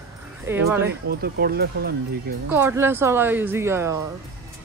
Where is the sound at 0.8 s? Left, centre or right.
Right.